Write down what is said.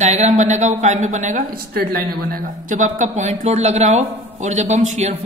Diagram बनेगा वो काय में बनेगा, स्ट्रेट लाइन में बनेगा। जब आपका पॉइंट लोड लग रहा हो और जब हम शियर।